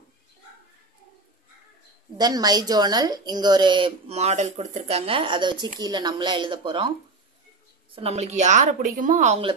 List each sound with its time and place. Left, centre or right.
2.1 s speech: centre
7.9 s speech: right